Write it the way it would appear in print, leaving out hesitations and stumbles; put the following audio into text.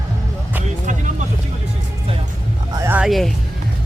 저희 사진 한 번 좀 찍어주실 수 있어요? 아, 예.